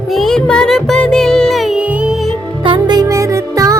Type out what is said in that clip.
நீர் மறப்பதில்லையே. தந்தை வெறுத்தா.